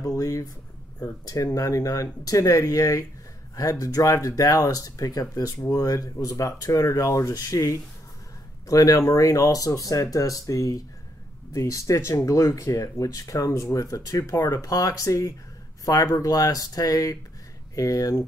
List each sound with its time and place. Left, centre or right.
0.0 s speech: left